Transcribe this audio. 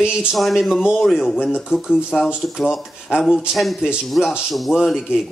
Be time immemorial when the cuckoo fails to clock, and will tempest rush and whirligig